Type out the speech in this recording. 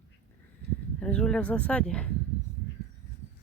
Рижуля в засаді.